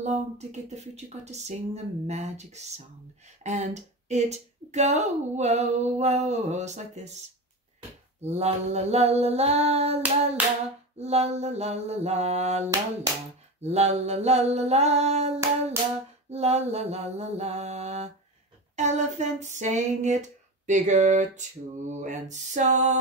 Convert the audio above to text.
Along to get the fruit, you got to sing a magic song. And it goes like this. La la la la la la la la la la la la la la la la la la la la la la la la la la. Elephant sang it bigger too, and so.